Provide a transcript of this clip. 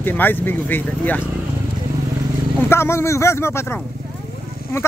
Tem mais milho verde aqui, ó. Como tá, mano, milho verde, meu patrão? Como tá?